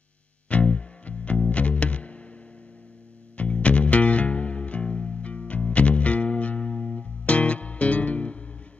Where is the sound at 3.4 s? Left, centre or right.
Left.